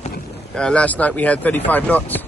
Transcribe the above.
Last night we had 35 knots.